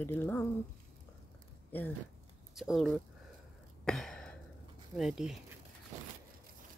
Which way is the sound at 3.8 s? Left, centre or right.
Centre.